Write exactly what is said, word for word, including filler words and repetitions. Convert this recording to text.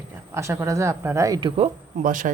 আশা করা যায় আপনারা এইটুকু বসায়।